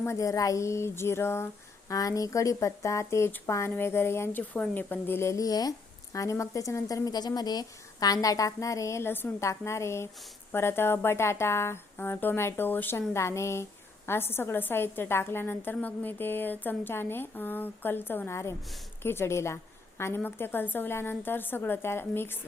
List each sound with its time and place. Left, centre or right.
0.2 s speech: left
1.9 s speech: left
4.3 s speech: left
5.3 s speech: left
6.1 s speech: left
9.4 s speech: left
13.1 s speech: left
15.7 s speech: left
18.3 s speech: left
19.0 s speech: left